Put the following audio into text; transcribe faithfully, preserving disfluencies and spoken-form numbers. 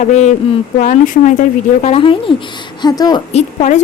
তবে পড়ানোর সময় তার ভিডিও করা হয়নি। হ্যাঁ, তো ঈদ পরে।